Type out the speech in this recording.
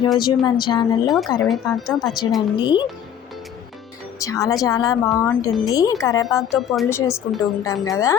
ఈరోజు మన ఛానల్లో కరివేపాకుతో పచ్చడి అండి. చాలా చాలా బాగుంటుంది. కరివేపాకుతో పొళ్ళు చేసుకుంటూ ఉంటాం కదా.